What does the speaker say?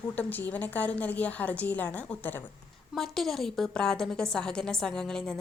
കൂട്ടം ജീവനക്കാരും നൽകിയ ഹർജിയിലാണ് ഉത്തരവ്. മറ്റൊരറിയിപ്പ് പ്രാഥമിക സഹകരണ സംഘങ്ങളിൽ നിന്ന്.